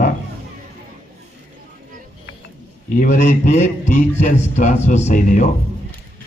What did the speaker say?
ఎవరైతే teachers transfers అయినాయో.